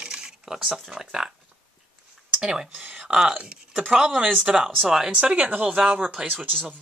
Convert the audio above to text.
It looks something like that. Anyway, the problem is the valve. So instead of getting the whole valve replaced, which is a